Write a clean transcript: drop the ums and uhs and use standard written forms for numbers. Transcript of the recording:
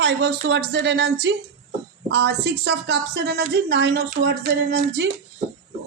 Five of সোয়ার্ডসের energy, R six of কাপসের energy, nine of সোয়ার্ডসের energy.